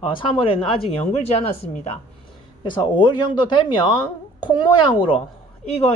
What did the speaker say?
3월에는 아직 영글지 않았습니다. 그래서 5월 정도 되면 콩 모양으로 익어.